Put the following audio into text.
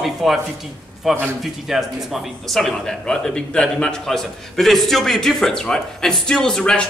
Be 550,000, this might be something like that, right? They'd be much closer. But there'd still be a difference, right? And still as a rational